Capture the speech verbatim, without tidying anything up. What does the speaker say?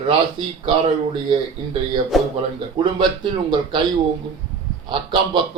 ராசிக்காரர்களுடைய இன்றைய பொது பலன்கள். குடும்பத்தில் உங்கள் கை ஓங்கும். அக்கம் பக்கம்.